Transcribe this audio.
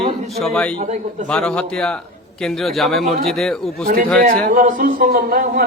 সবাই বারোহাতিয়া কেন্দ্রীয় জামে মসজিদে উপস্থিত হয়েছে।